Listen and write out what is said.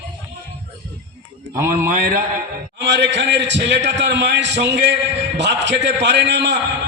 আমার মায়েরা, আমার এখানের ছেলেটা তার মায়ের সঙ্গে ভাত খেতে পারে না মা।